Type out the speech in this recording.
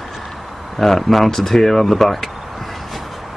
Mounted here on the back.